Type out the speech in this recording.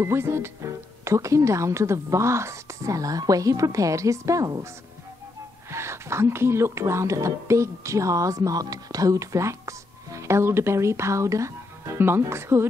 The wizard took him down to the vast cellar where he prepared his spells. Funky looked round at the big jars marked toadflax, elderberry powder, monk's hood,